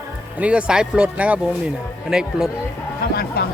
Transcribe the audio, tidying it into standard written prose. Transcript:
อันนี้ก็สายปลดนะครับผมนี่นะแผนกปลด ถ้ามันฟัง